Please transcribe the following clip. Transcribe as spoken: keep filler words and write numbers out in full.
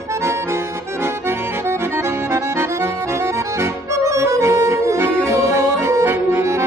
(no speech)